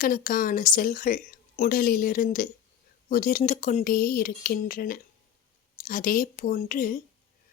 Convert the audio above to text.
லட்சக்கணக்கான செல்கள் உடலிலிருந்து உதிர்ந்து கொண்டே இருக்கின்றன. அதே போன்று.